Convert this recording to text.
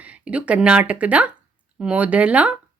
ಇದು ಕರ್ನಾಟಕದ ಮೊದಲ.